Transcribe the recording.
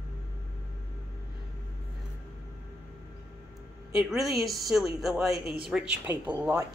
It really is silly the way these rich people like